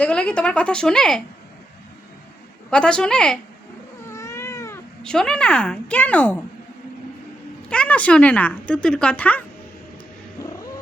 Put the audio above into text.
এগুলো কি তোমার কথা শোনে? কথা শোনে? শোনে না কেন? কেন শোনে না তুতুর কথা?